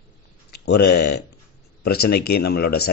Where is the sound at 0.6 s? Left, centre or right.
Left.